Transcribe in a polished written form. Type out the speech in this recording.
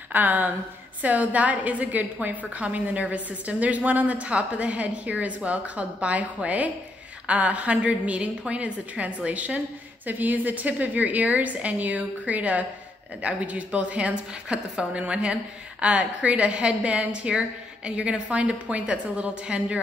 So that is a good point for calming the nervous system. There's one on the top of the head here as well called Baihui. 100 meeting point is a translation. So if you use the tip of your ears and you create a, I would use both hands, but I've got the phone in one hand, create a headband here, and you're gonna find a point that's a little tender.